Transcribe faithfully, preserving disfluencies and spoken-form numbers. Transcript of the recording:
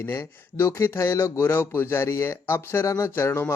દુઃખી થયેલો ગુરવ પૂજારીએ અપ્સરાના ચરણોમાં.